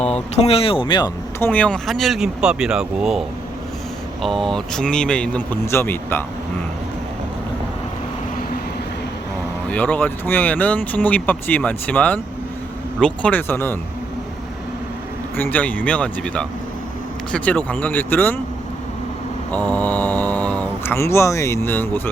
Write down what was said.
통영에 오면 통영 한일김밥이라고 중림에 있는 본점이 있다. 여러 가지 통영에는 충무김밥집이 많지만 로컬에서는 굉장히 유명한 집이다. 실제로 관광객들은 강구항에 있는 곳을